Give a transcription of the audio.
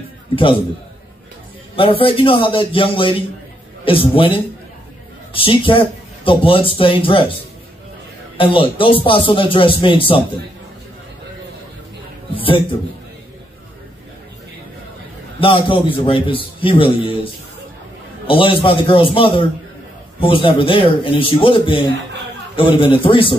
Because of it. Matter of fact, you know how that young lady is winning? She kept the blood-stained dress. And look, those spots on that dress mean something. Victory. Nah, Kobe's a rapist. He really is. Alleged by the girl's mother, who was never there, and if she would have been, it would have been a threesome.